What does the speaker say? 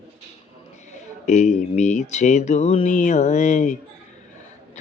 এই মিছে দুনিয়ায়।